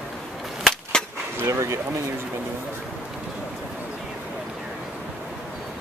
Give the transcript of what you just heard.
Does it ever get? How many years you been doing this?